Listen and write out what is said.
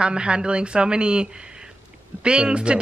I'm handling so many things to